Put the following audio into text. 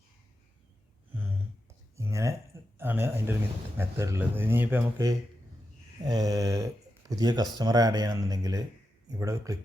ഇങ്ങനെ ആണ് അതിന്റെ ഒരു മെത്തേഡ് ഉള്ളത്. ഇനിയിപ്പോൾ നമുക്ക് പുതിയ കസ്റ്റമർ ആഡ് ചെയ്യണമെന്നുണ്ടെങ്കിൽ ഇവിടെ ക്ലിക്ക്.